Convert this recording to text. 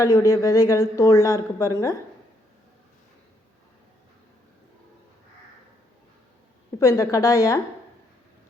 தக்காளியுடைய விதைகள் தோல்லாம் இருக்குது பாருங்கள். இப்போ இந்த கடாயை